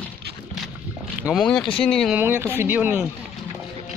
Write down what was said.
Ngomongnya ke sini, ngomongnya ke video nih.